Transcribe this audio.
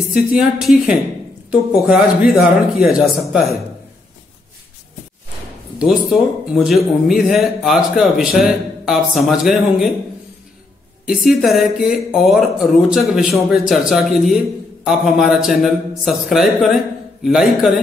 स्थितियां ठीक हैं तो पुखराज भी धारण किया जा सकता है। दोस्तों, मुझे उम्मीद है आज का विषय आप समझ गए होंगे। इसी तरह के और रोचक विषयों पर चर्चा के लिए आप हमारा चैनल सब्सक्राइब करें, लाइक करें।